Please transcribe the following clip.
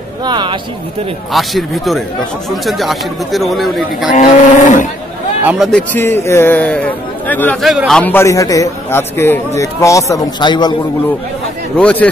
না, 80-র ভিতরে। 80-র ভিতরে। দর্শক শুনছেন যে 80-র ভিতরে হলে উনি এটি কেনা। আমরা দেখছি আমবাড়িহাটে আজকে যে ক্রস এবং শাহিওয়াল গরুগুলো রয়েছে।